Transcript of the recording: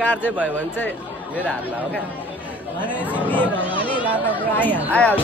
Car चाहिँ भयो भने चाहिँ मेरो हातमा हो क्या। भनेपछि बिहे भयो भने लाफा आइहाल्छ। आइहाल्छ।